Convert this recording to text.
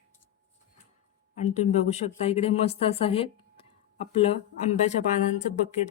आणि तुम्ही बघू शकता इकडे मस्त असं आहे आपलं आंब्याच्या पानांचं बकेट.